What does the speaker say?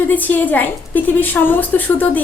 যদি ছিঁড়ে যায়, পৃথিবীর সমস্ত সুতো দিয়ে।